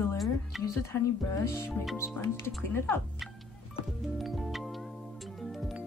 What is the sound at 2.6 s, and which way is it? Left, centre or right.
Speech, left.